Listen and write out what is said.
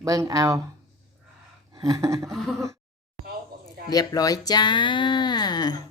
เบิ่งเอา เรียบร้อยจ้า